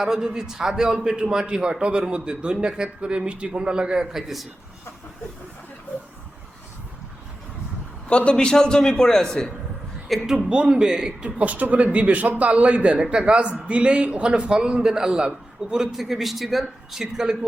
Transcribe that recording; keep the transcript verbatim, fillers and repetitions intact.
কারো যদি ছাদে অল্প একটু মাটি হয়, টবের মধ্যে ধনিয়া ক্ষেত করে মিষ্টি কুমড়া লাগায় খাইতেছে। কত বিশাল জমি পড়ে আছে, একটু বুনবে, একটু কষ্ট করে দিবে, সব তো আল্লাহই দেন। একটা গাছ দিলেই ওখানে ফলন দেন আল্লাহ, উপরের থেকে বৃষ্টি দেন, শীতকালে।